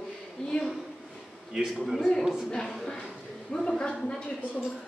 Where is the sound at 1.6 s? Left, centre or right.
Centre.